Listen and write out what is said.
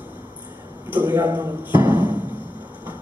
Muito obrigado, boa noite.